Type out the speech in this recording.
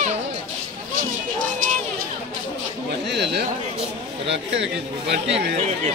मछली ले ले रखे बाल्टी में।